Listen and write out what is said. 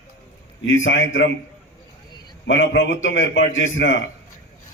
ఈ సాయంత్రం మన ప్రభుత్వం ఏర్పాటు చేసిన.